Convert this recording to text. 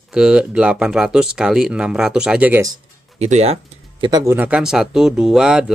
ke 800 kali 600 aja guys. Gitu ya. Kita gunakan 128.